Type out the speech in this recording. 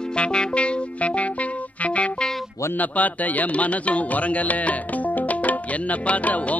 உன்னை பார்த்த என் மனசும் உறங்கல, என்ன பார்த்த.